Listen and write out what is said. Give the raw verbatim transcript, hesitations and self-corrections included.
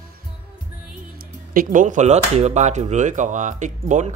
X bốn Plus thì ba triệu rưỡi, còn X bốn.